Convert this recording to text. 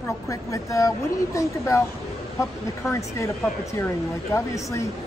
Real quick with what do you think about the current state of puppeteering? Like, obviously,